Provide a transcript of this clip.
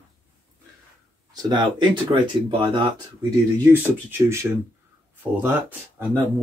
So now integrating by that, we did a u substitution for that, and then